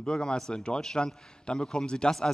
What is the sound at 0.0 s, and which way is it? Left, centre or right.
A man's voice, centre.